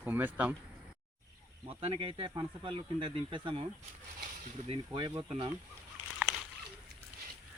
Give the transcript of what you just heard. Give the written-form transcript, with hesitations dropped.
కుమ్మేస్తాం. మొత్తానికైతే పనసపళ్ళు కింద దింపేసాము. ఇప్పుడు దీన్ని కోయబోతున్నాం.